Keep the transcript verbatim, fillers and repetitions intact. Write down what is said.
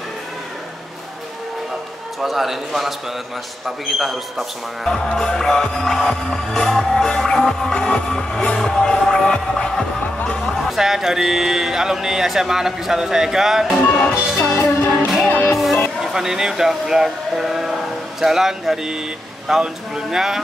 Cuaca hari ini panas banget, Mas, tapi kita harus tetap semangat. Saya dari alumni S M A Negeri satu Seyegan. Event ini udah berjalan dari tahun sebelumnya.